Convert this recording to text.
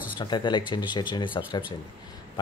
చూసినట్లయితే లైక్ చేయండి, షేర్ చేయండి, సబ్స్క్రైబ్ చేయండి.